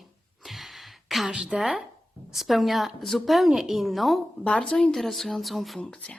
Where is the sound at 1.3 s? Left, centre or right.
Centre.